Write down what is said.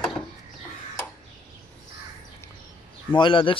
ময়লা।